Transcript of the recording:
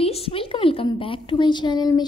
Please welcome back to my channel.